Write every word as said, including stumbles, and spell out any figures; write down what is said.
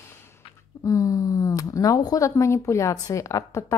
На уход от манипуляций, от тотального.